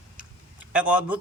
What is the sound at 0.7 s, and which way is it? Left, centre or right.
Speech, centre.